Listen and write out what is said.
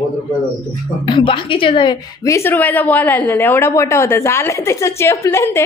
बाकीचे 20 रुपयाचा बॉल आलेला, एवढा मोठा होता, झालं त्याचं चेपलं ते.